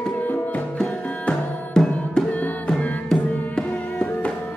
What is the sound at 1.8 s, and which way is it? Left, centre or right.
Music, centre.